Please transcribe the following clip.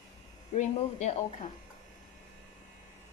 Remove the oka.